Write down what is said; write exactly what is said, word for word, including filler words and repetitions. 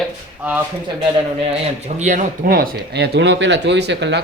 આ ખીમસાહેબ દાદાનો ને અહીંયા જગ્યાનો ધૂણો છે. અહીંયા ધૂણો પહેલા ચોવીસે કલાક.